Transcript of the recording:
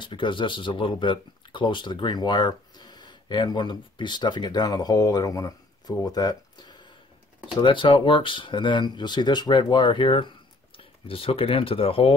Because this is a little bit close to the green wire and want to be stuffing it down in the hole. I don't want to fool with that. So that's how it works. And then you'll see this red wire here. You just hook it into the hole.